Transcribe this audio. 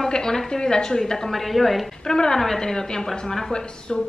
Como que una actividad chulita con María Joel, pero en verdad no había tenido tiempo. La semana fue súper